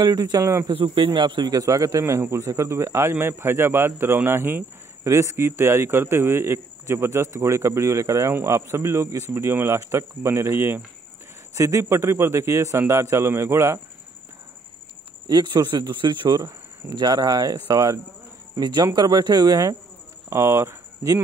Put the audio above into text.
YouTube channel में Facebook page में आप सभी का स्वागत है। मैं हूं कुलशेखर दुबे। आज मैं फैजाबाद रौनाही रेस की तैयारी करते हुए एक ज़बरदस्त घोड़े का वीडियो लेकर आया हूं। आप सभी लोग इस वीडियो में लास्ट तक बने रहिए। सीधी पटरी पर देखिए, शानदार चालों में घोड़ा एक छोर से दूसरी छोर जा रहा है। सवार भी जम कर बैठे हुए हैं और जिन।